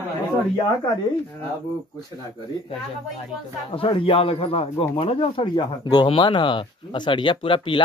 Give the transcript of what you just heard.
असड़िया का रे? अब कुछ ना करी। असड़िया लखा गोहमन जो असड़िया है। गोहमन है, असड़िया पूरा पीला।